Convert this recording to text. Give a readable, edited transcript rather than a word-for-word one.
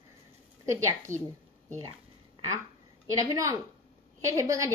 คืออยากกิน นี่ล่ะ เอา นี่ล่ะพี่น้อง เฮ็ดให้เบิ่งอัน